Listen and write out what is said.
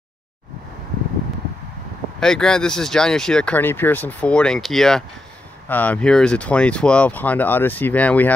Hey Grant, this is John Yoshida, Kearney Pearson Ford and Kia. Here is a 2012 Honda Odyssey van we have.